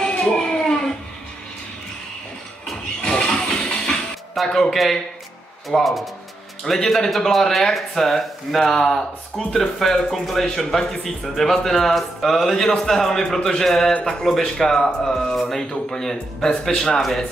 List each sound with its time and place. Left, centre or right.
0.0 s a sound: centre
3.0 s music: centre
4.4 s a man's voice: centre